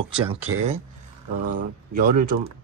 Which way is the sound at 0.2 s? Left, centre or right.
Centre.